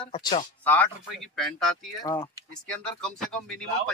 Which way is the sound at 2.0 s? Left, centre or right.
Centre.